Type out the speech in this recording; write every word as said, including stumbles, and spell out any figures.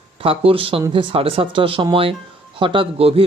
ঠাকুর সন্ধে সাড়ে সাতটার সময় হঠাৎ গভীর।